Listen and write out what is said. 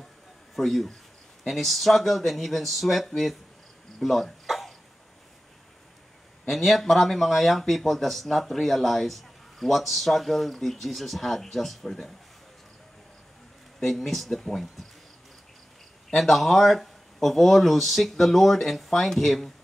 For you. And he struggled and even sweat with blood. And yet, marami mga young people does not realize what struggle did Jesus had just for them. They miss the point. And the heart of all who seek the Lord and find Him.